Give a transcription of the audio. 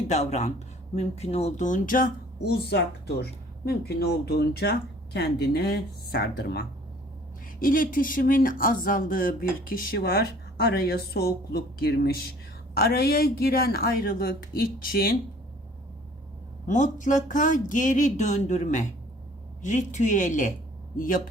Davran. Mümkün olduğunca uzak dur. Mümkün olduğunca kendine sardırma. İletişimin azaldığı bir kişi var. Araya soğukluk girmiş. Araya giren ayrılık için mutlaka geri döndürme ritüeli.